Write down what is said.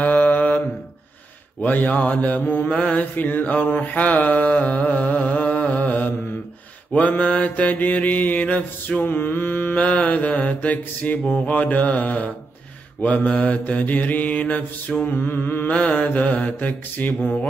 ويعلم ما في الأرحام وما تدري نفس ماذا تكسب غدا وما تدري نفس ماذا تكسب.